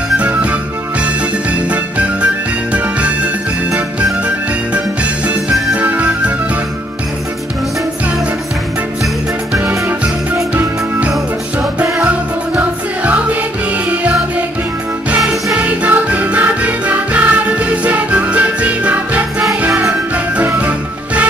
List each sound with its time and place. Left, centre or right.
0.2 s music: centre
2.7 s music: centre
5.8 s music: centre
10.5 s music: centre
12.5 s music: centre
15.5 s music: centre
20.3 s music: centre